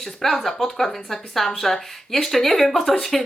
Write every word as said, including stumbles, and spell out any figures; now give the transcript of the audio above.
Się sprawdza podkład, więc napisałam, że jeszcze nie wiem, bo to dzień.